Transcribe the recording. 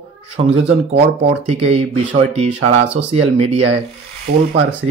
সংযোজন করার পর থেকেই বিষয়টি সারা সোশ্যাল মিডিয়ায় তোলপাড়।